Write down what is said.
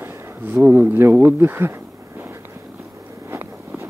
Зона для отдыха.